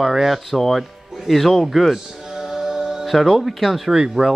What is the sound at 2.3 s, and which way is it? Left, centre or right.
Music, centre.